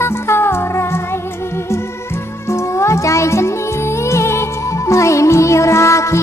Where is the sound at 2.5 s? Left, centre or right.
Left.